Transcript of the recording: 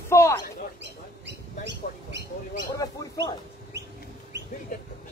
5. What about 45?